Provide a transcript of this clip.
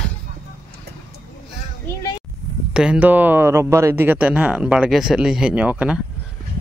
ᱛᱮᱦᱮᱧ ᱫᱚ ᱨᱳᱵᱵᱟᱨ ᱤᱫᱤ ᱠᱟᱛᱮᱫ ᱱᱟᱦᱟᱜ ᱵᱟᱲᱜᱮ ᱥᱮᱫ ᱞᱤᱧ ᱦᱮᱡ ᱧᱚᱜ ᱟᱠᱟᱱᱟ᱾